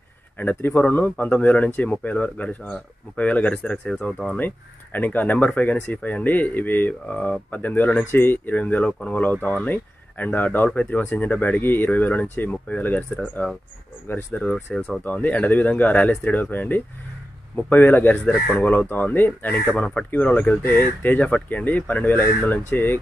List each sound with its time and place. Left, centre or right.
0.4 s speech: left
4.4 s speech: left
14.3 s speech: centre; by 19.6 s left
19.8 s speech: centre